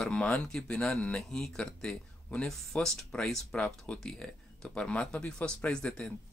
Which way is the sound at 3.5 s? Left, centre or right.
Left.